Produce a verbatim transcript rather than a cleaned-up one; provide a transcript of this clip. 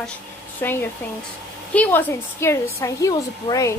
Stranger Things. He wasn't scared this time. He was brave.